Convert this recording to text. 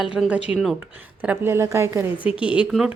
लाल रंगाची नोट. तर आपल्याला काय करायचं आहे की एक नोट.